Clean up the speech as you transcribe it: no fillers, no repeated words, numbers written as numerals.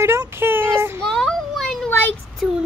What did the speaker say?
Don't care. The small one likes to.